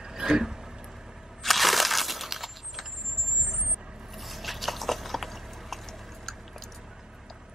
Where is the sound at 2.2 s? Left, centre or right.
Centre.